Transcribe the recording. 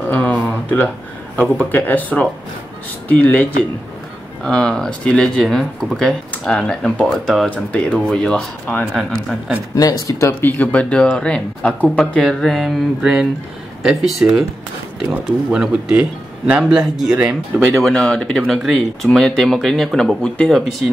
Itulah. Aku pakai ASRock Steel Legend. Steel Legend aku pakai. Nak nampak kata cantik tu, yalah. Next kita pergi kepada RAM. Aku pakai RAM brand Efficer. Tengok tu warna putih, 16 GB RAM. Daripada warna grey. Cuma yang tema kali ni aku nak buat putih lah PC.